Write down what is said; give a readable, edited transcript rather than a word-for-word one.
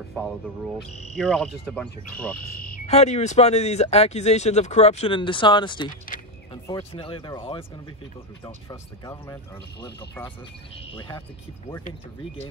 Follow the rules. You're all just a bunch of crooks. How do you respond to these accusations of corruption and dishonesty? Unfortunately, there are always going to be people who don't trust the government or the political process, but we have to keep working to regain